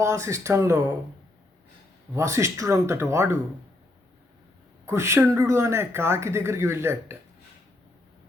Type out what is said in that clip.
వాసిష్టంలో వశిష్ఠుడంతటి వాడు కుషండు అనే కాకి దగ్గరికి వెళ్ళాట.